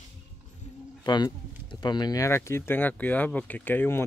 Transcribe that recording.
Para menear aquí tenga cuidado porque aquí hay un